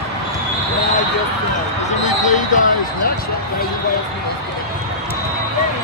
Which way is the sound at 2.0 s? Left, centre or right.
Left.